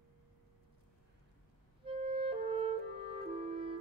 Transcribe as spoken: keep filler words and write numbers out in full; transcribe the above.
(no speech)